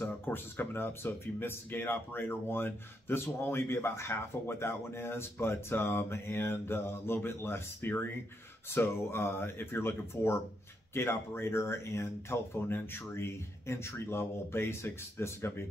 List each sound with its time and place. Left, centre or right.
0.0 s speech: left